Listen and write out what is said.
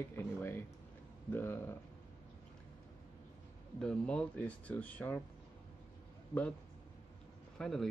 Anyway, the mold is too sharp, but finally.